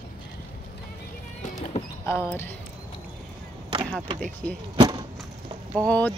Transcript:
और यहाँ पे देखिए बहुत।